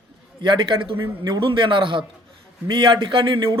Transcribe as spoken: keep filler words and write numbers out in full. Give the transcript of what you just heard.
या ठिकाणी तुम्ही निवडून देणार आहात. मी या ठिकाणी निवडून.